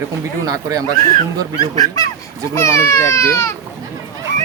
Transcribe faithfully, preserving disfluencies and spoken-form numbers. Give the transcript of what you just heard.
এরকম ভিডিও না করে আমরা সুন্দর ভিডিও করি, যেগুলো মানুষ দেখবে।